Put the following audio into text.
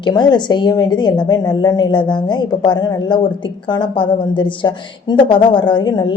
முக்கியமாக இதில் செய்ய வேண்டியது எல்லாமே நல்லெண்ணெயில் தாங்க. இப்போ பாருங்கள், நல்லா ஒரு திக்கான பதம் வந்துருச்சா. இந்த பதம் வர்ற வரைக்கும் நல்லா.